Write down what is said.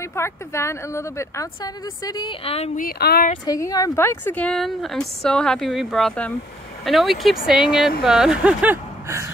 We parked the van a little bit outside of the city and we are taking our bikes again. I'm so happy we brought them. I know we keep saying it, but.